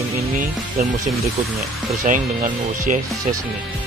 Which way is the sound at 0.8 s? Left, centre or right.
Right.